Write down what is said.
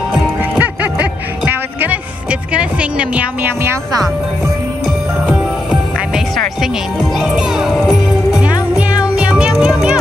Now it's going to sing the meow meow meow song. I may start singing. Meow meow meow meow meow meow.